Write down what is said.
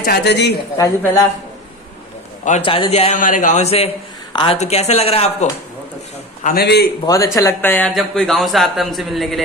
चाचा जी, चाचा जी पहला, और चाचा जी आए हमारे गांव से। आज तो कैसा लग रहा है आपको? बहुत अच्छा। हमें भी बहुत अच्छा लगता है यार जब कोई गांव से आता है हमसे मिलने के लिए।